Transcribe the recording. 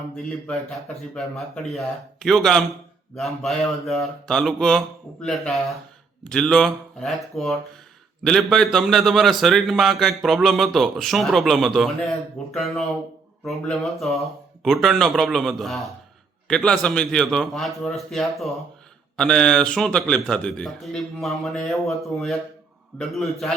દિલીપભાઈ ઠાકરસિંહભાઈ માકડિયા. કયું ગામ? ગામ ભાયાવદર. તાલુકો? ઉપલેટા. જિલ્લો? રાજકોટ. દિલીપભાઈ, તમને તમારા શરીરમાં કંઈક પ્રોબ્લેમ હતો, શું પ્રોબ્લેમ હતો? મને ઘૂંટણનો પ્રોબ્લેમ હતો. ઘૂંટણનો પ્રોબ્લેમ હતો? હા. કેટલા સમયથી હતો? 5 વર્ષથી હતો. અને શું તકલીફ થતી હતી? તકલીફમાં મને એવું હતું, હું એક ડગલું ચાલી.